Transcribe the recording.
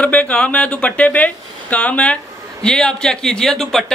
पे काम है, दुपट्टे पे काम है। ये आप चेक कीजिए, दुपट्टा।